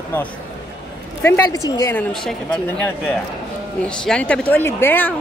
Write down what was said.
12. فين بقى البتنجان؟ أنا مش شايفه بتنجان. يبقى البتنجان اتباع. ماشي، يعني انت بتقول لي اتباع.